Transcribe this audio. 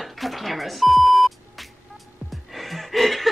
Cut the cameras.